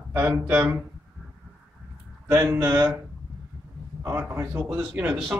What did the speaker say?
And then I thought, well, there's, you know, there's